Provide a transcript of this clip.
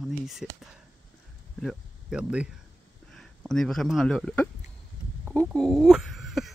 On est ici. Là, regardez. On est vraiment là, là. Coucou!